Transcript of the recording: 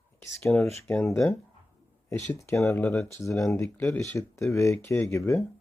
İkizkenar üçgende eşit kenarlara çizilen dikler eşitti. VK gibi.